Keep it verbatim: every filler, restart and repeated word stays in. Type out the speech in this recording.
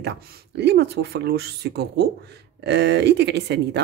اللي ما توفرلوش sucre roux آه يدير عي سنيده.